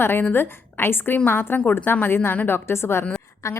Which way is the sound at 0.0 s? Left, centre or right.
Left.